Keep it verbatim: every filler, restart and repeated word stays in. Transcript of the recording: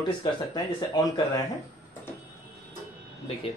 Notice कर सकते हैं, जैसे ऑन कर रहे हैं, देखिए।